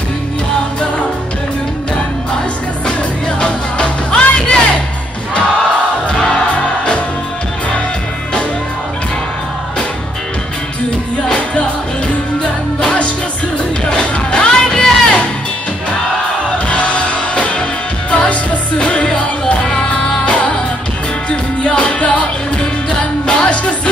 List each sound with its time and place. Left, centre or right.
3.3 s music: left
11.2 s music: left
12.8 s music: left
16.5 s music: left